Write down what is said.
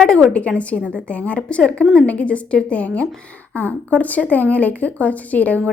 കടുക് പൊട്ടിക്കുകയാണ് ചെയ്യുന്നത്. തേങ്ങ അരപ്പ് ചേർക്കണമെന്നുണ്ടെങ്കിൽ ജസ്റ്റ് ഒരു തേങ്ങയും കുറച്ച് തേങ്ങയിലേക്ക് കുറച്ച് ജീരകം കൂടെ.